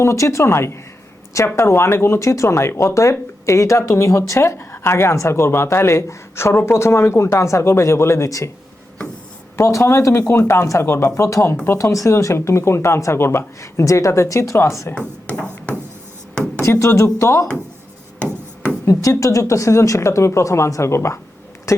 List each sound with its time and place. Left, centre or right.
0.0 s speech: left
9.6 s speech: left
16.6 s speech: left
18.9 s speech: left